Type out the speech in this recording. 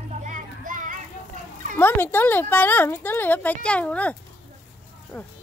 Muab me tub Lwm pais na, me tub Lwm yuav pais caij huv na.